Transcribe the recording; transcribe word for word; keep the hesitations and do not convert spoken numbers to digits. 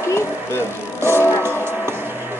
Yeah.